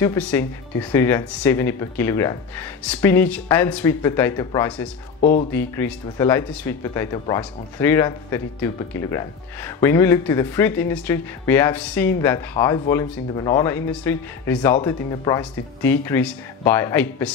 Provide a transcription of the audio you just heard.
2% to R3.70 per kilogram. Spinach and sweet potato prices all decreased, with the latest sweet potato price on R3.32 per kilogram. When we look to the fruit industry, we have seen that high volumes in the banana industry resulted in the price to decrease by 8%.